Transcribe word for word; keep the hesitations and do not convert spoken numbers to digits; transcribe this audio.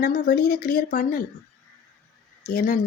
நம்ம வெளியில் கிளியர் பண்ணலாம். ஏன்னா.